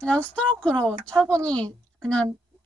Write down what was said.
그냥 스트로크로 차분히 그냥.